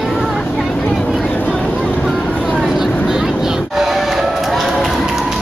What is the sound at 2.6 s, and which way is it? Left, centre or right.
Vehicle, centre.